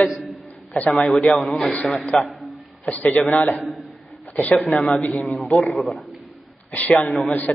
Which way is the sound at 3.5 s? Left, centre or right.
Centre.